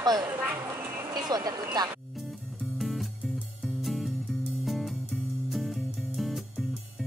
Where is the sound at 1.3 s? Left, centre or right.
Right.